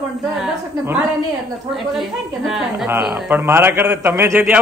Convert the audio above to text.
પણ દર્શકને ભાળે નહીં એટલે થોડુંક એમ થાય ને કે નથી. હા, પણ મારા કરતા તમે જે દી.